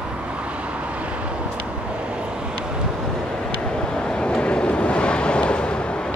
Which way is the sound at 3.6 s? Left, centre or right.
Centre.